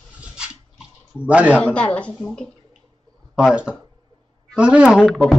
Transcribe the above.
Välihän On tällaiset mukit. Haista. Tämä on ihan huppa.